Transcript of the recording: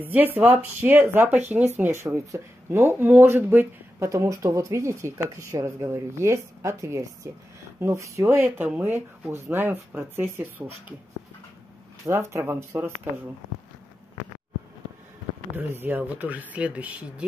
Здесь вообще запахи не смешиваются. Ну, может быть, потому что, вот видите, как еще раз говорю, есть отверстие. Но все это мы узнаем в процессе сушки. Завтра вам все расскажу. Друзья, вот уже следующий день.